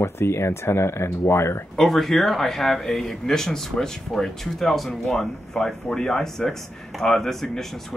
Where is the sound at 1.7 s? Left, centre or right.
Centre.